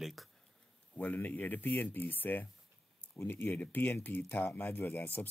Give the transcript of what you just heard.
Well, unu hear di PNP seh, unu hear di PNP talk, my viewers and subscribers.